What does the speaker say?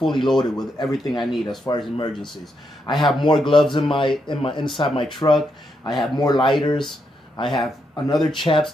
Fully loaded with everything I need as far as emergencies. I have more gloves inside my truck. I have more lighters. I have another chaps.